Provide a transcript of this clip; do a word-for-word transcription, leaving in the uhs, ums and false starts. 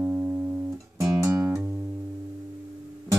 (no speech)